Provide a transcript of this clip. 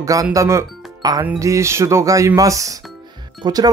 ガンダムアンリーシュドがいます。こちら。